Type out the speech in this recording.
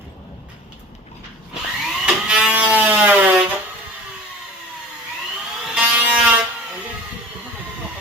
(no speech)